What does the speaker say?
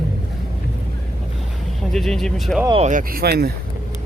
Gdzie indziej bym się... O, jaki fajny.